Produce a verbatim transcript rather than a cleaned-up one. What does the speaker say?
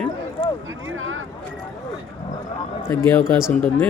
తగ్గే అవకాశం ఉంటుంది.